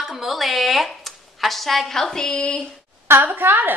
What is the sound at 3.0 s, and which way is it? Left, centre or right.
Speech, right.